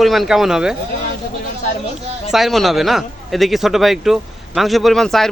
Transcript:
পরিমাণ কেমন হবে? 4 মণ হবে না? এদিকে ছোট ভাই একটু মাংসের পরিমাণ 4।